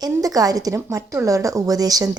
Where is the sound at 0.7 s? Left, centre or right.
Right.